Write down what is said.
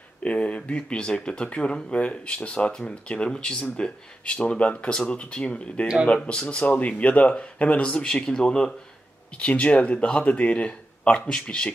Büyük bir zevkle takıyorum ve işte saatimin kenarı mı çizildi, işte onu ben kasada tutayım, değerinin artmasını sağlayayım ya da hemen hızlı bir şekilde onu ikinci elde daha da değeri artmış bir şekilde.